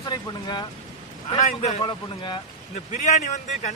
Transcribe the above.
Subscribe பண்ணுங்க. ஆனா இந்த ஃபாலோ பண்ணுங்க. இந்த பிரியாணி வந்து.